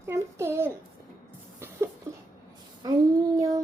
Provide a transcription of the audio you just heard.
아무튼 안녕.